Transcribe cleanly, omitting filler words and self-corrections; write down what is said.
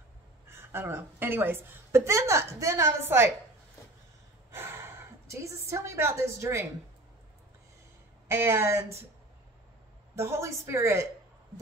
I don't know. Anyways, but then I was like, Jesus, tell me about this dream. And the Holy Spirit